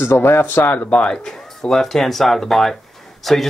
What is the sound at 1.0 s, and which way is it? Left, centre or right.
Speech, centre.